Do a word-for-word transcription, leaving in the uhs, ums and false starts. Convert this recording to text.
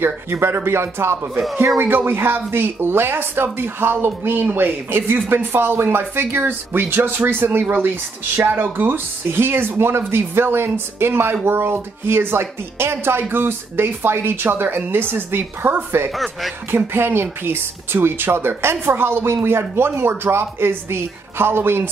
You better be on top of it. Here we go, we have the last of the Halloween wave. If you've been following my figures, we just recently released Shadow Goose. He is one of the villains in my world. He is like the anti-Goose. They fight each other, and this is the perfect, perfect companion piece to each other. And for Halloween, we had one more drop, is the Halloween